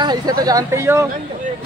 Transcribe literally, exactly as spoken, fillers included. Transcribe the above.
इसे तो जानते ही हो।